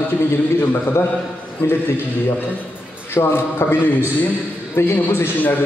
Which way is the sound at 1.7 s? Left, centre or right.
Left.